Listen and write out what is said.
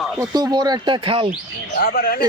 কত বড় একটা খাল।